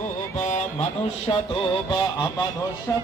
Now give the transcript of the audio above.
Vā manussato vā amanussato.